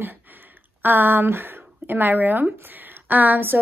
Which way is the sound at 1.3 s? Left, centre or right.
Right.